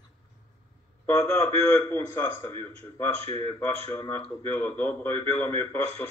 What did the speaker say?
Pa da, bio je pun sastav juče, baš je onako bilo dobro i bilo mi je prosto.